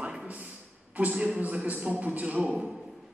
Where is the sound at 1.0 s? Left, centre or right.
Right.